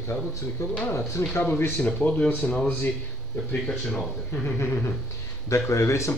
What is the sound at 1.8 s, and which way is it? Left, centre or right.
Speech, left.